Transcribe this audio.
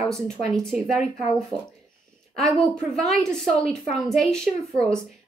2022. Very powerful. I will provide a solid foundation for us.